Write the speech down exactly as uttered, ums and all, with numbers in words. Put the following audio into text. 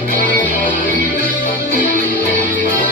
(no speech)